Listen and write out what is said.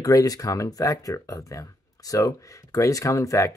Greatest common factor of them. So, greatest common factor.